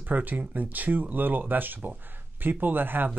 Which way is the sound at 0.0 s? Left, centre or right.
Right.